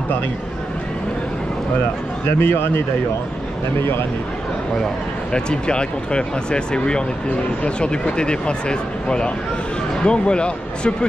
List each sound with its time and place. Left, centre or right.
2.2 s a man's voice: left
5.3 s speech: left